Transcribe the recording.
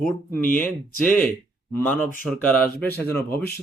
Vote নিয়ে যে মানব সরকার আসবে সে যেন ভবিষ্যৎ।